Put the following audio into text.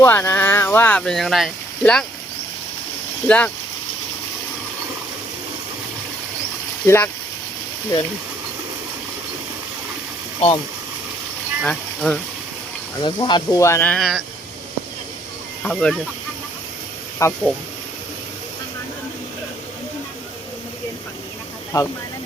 นะฮะว่าเป็นอย่างไรที่รัก ที่รัก ที่รัก เดิน อ้อม นะเออ แล้วพาทัวร์นะฮะ ครับ ครับผม ทางร้านจะมีที่นั่งบริเวณฝั่งนี้นะคะ ครับ ไม้ละ